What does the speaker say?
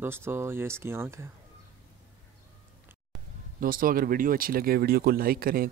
दोस्तों ये इसकी आंख है। दोस्तों अगर वीडियो अच्छी लगे वीडियो को लाइक करें।